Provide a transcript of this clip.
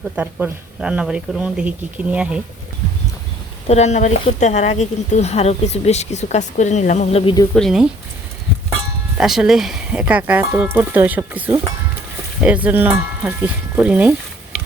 তারপর রান্নাবাড়ি করবো, দেখি কী কী নিয়ে আহে। তো রান্নাবাড়ি করতে হার আগে কিন্তু আরও কিছু বেশ কিছু কাজ করে নিলাম, ওগুলো ভিডিও করি নাই। আসলে একা একা তো করতে হয় সব কিছু, এর জন্য আর কি করি নাই।